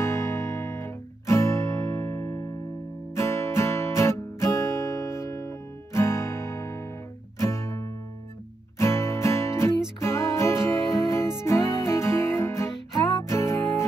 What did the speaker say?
Do these grudges make you happier?